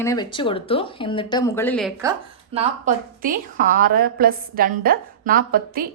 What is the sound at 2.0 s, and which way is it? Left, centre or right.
A woman's voice, centre.